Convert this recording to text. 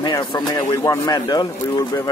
From here with one medal, we will be.